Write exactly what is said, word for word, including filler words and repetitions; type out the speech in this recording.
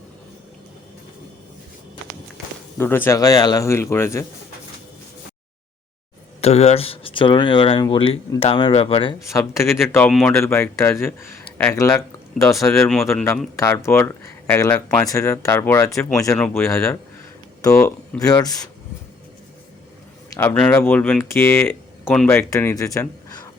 দুটো চাকায় alloy wheel করেছে। তো ভিউয়ার্স, চলুন এবার আমি বলি দামের ব্যাপারে। সবথেকে যে টপ মডেল বাইকটা আছে এক লাখ দশ হাজার মতন দাম, তারপর এক লাখ পাঁচ হাজার, তারপর আছে পঁচানব্বই হাজার। তো ভিউয়ার্স, আপনারা বলবেন কে কোন বাইকটা নিতে চান।